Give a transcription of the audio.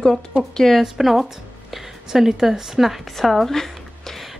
Gott och spenat. Sen lite snacks här.